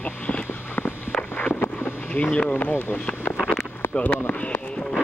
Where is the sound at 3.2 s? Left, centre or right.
Left.